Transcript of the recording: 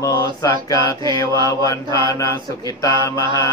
Sakkā devā vandānaṃ sukhitā mahā.